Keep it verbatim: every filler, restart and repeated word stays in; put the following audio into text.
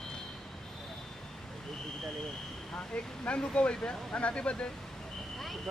हाँ एक मैम रुको वहीं पे। Ma'am happy birthday.